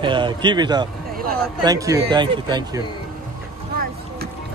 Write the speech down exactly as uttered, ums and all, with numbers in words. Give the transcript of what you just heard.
Yeah, keep it up. Thank you, thank you, thank you.